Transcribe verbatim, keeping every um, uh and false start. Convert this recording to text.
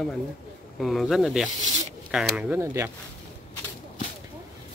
Các bạn nhé. Nó rất là đẹp, càng này rất là đẹp.